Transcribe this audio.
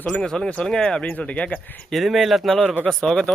சொல்லுங்க சொல்லுங்க சொல்லுங்க அப்படின்னு சொல்லிட்டு கேட்க, எதுவுமே இல்லாதனால ஒரு பக்கம் சோகத்தோட.